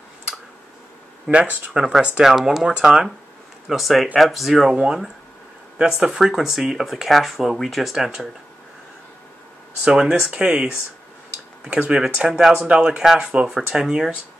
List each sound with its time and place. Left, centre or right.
1.2 s speech: centre
2.2 s speech: centre
3.6 s speech: centre
9.8 s speech: centre